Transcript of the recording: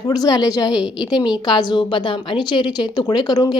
Fruits घालायचे आहे. इथे मी काजू, बदाम आणि चेरीचे तुकडे करून घेतले.